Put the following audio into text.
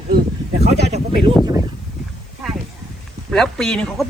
คือเดี๋ยวเขาจะเอาจากพระเมรุใช่ไหมครับ ใช่ค่ะ แล้วปีหนึ่งเขาก็